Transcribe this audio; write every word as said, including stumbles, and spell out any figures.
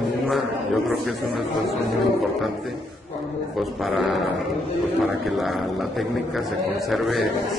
Misma, yo creo que es un esfuerzo muy importante pues para, pues para que la, la técnica se conserve.